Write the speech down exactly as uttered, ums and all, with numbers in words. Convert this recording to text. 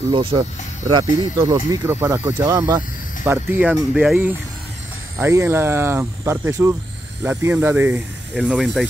Los uh, rapiditos, los micros para Cochabamba partían de ahí, ahí en la parte sur, la tienda de el noventa y